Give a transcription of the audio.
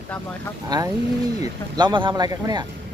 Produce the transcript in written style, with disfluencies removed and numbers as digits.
ตามรอยครับ ไอ เรามาทำอะไรกันครับเนี่ย?